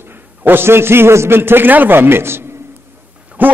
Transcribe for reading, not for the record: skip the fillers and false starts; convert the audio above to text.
or since he has been taken out of our midst? Who